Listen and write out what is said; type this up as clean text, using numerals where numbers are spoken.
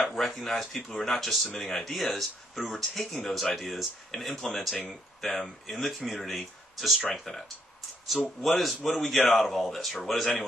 Recognize people who are not just submitting ideas, but who are taking those ideas and implementing them in the community to strengthen it. So what do we get out of all this, or what does anyone